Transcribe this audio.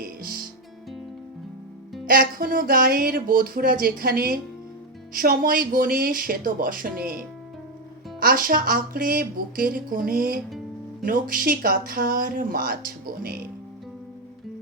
দেশ। এখনো গায়ের বধূরা যেখানে সময় গোনে শ্বেত বসনে, আশা আঁকড়ে বুকের কোণে নকশি কাঁথার মাঠ বনে।